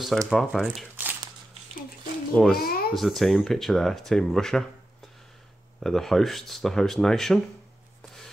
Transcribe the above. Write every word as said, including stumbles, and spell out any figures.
So far, Paige. Oh, there's, there's a team picture there. Team Russia. They're the hosts, the host nation.